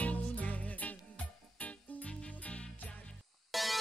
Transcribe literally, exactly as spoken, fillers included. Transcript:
Yeah. Ooh, Jah.